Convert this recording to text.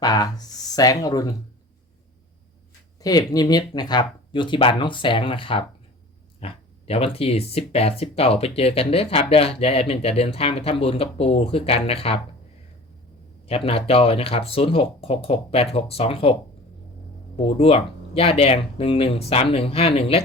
ป่าแสงอรุณ เทพนิมิตรนะครับ อยู่ที่บ้านน้องแสงนะครับ อ่ะเดี๋ยววันที่ 18 19 ไปเจอกันเด้อครับเด้อเดี๋ยวแอดมินจะเดินทางไปทำบุญกับปูคือกันนะครับ แคปหน้าจอไว้นะครับ 06668626 ปูด้วง ย่าแดง 113151 และ